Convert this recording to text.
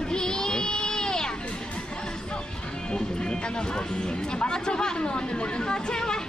모르겠네. 뭐가 중요한지. 아, 제발. 아, 제발.